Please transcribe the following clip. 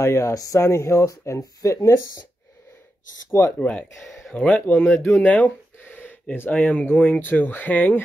Sanihealth and Fitness squat rack. All right, what I'm gonna do now is I am going to hang